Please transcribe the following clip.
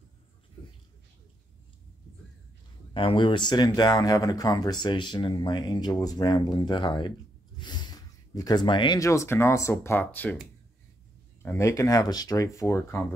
And we were sitting down having a conversation, and my angel was rambling to hide. Because my angels can also pop too. And they can have a straightforward conversation.